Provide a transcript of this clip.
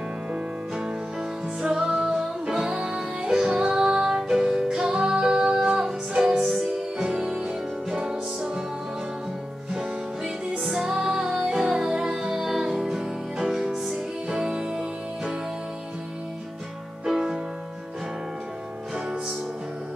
From my heart comes a simple song. With desire I will sing.